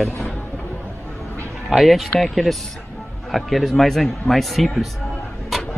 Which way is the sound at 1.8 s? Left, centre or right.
Centre.